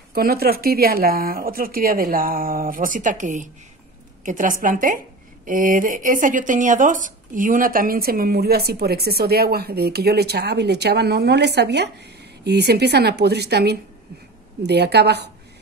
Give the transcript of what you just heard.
Con otra orquídea, la otra orquídea de la rosita que trasplanté. Esa yo tenía dos y una también se me murió así por exceso de agua, de que yo le echaba y le echaba, no le sabía, y se empiezan a podrir también de acá abajo.